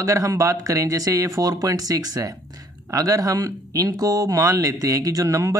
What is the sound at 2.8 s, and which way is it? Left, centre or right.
Speech, right.